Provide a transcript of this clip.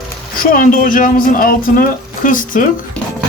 Şu anda ocağımızın altını kıstık.